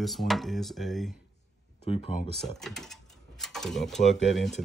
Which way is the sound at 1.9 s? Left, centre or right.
Left.